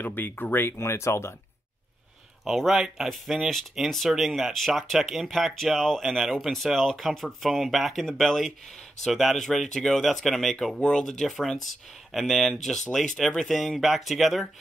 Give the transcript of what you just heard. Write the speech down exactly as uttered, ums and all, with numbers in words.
It'll be great when it's all done. All right, I finished inserting that Shocktech Impact Gel and that open cell comfort foam back in the belly. So that is ready to go. That's gonna make a world of difference. And then just laced everything back together.